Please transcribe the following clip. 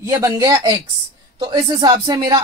ये बन गया x। तो इस हिसाब से मेरा